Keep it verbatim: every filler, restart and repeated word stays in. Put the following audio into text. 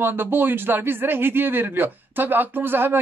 Da bu oyuncular bizlere hediye veriliyor. Tabi aklımıza hemen